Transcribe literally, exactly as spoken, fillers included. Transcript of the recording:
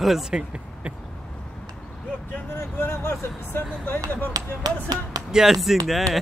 Olasın. Yok, kendine güvenen varsa, biz senden daha iyi yaparız diyen varsa Gelsin de.